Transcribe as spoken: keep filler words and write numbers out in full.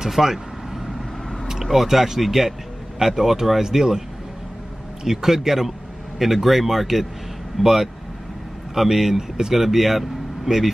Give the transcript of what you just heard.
To find or to actually get at the authorized dealer. You could get them in the gray market, but I mean, it's gonna be at maybe.